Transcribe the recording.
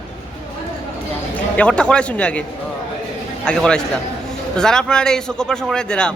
একটা করাইছইন নি আগে? আগে করাইছিলা। তো যারা আপনারা এই চোখ অপারেশন করাই দেরা,